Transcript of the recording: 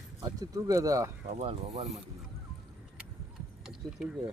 அச்சு தூக்காதா? வவால் வவால் மாட்டேங்குது. அச்சு தூக்கு.